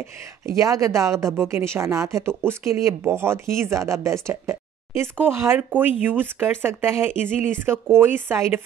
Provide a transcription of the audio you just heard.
या अगर दाग धब्बों के निशानात है तो उसके लिए बहुत ही ज़्यादा बेस्ट है। इसको हर कोई यूज़ कर सकता है इजीली, इसका कोई साइड।